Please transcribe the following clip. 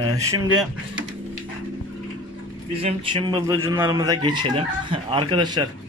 Şimdi bizim Çin bıldırcınlarımıza geçelim. Arkadaşlar.